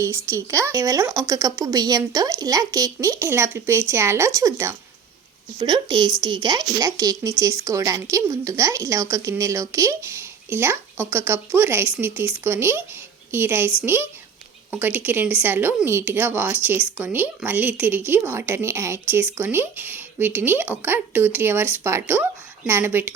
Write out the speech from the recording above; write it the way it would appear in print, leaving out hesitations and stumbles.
టేస్టీగా కేవలం ఒక కప్పు బియ్యంతో ఇలా కేక్ని ఎలా ప్రిపేర్ చేయాలో చూద్దాం. ఇప్పుడు టేస్టీగా ఇలా కేక్ని చేసుకోవడానికి ముందుగా ఇలా ఒక గిన్నెలోకి ఇలా ఒక కప్పు రైస్ని తీసుకొని ఈ రైస్ని ఒకటికి రెండు సార్లు నీట్గా వాష్ చేసుకొని మళ్ళీ తిరిగి వాటర్ని యాడ్ చేసుకొని వీటిని ఒక 2-3 అవర్స్ పాటు నానబెట్టుకోవాలి.